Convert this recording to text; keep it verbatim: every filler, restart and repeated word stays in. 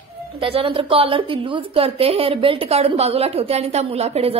त्याच्यानंतर कॉलर ती लूज करते, हेअर बेल्ट काढून बाजूला ठेवते आणि त्या मुलाकडे जाते.